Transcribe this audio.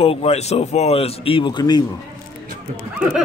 Folk right so far is Evel Knievel.